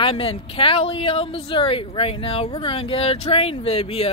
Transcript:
I'm in Callao, Missouri right now. We're gonna get a train video.